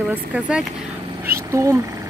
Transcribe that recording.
Сказать, что